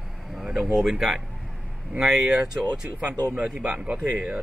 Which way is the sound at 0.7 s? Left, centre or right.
Centre.